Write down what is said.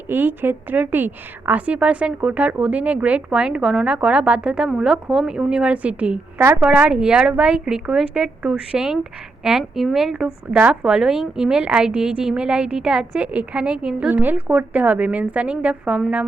এই ক্ষেত্রটি 80% কোঠার অধীনে গ্রেড পয়েন্ট গণনা করা বাধ্যতামূলক হোম ইউনিভার্সিটি। তারপর are hereby requested to send an email to the following email ID। এই যে ইমেল আইডিটা আছে, এখানে কিন্তু ইমেল করতে হবে, mentioning the form.